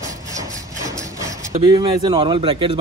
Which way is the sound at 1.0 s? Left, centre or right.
Centre.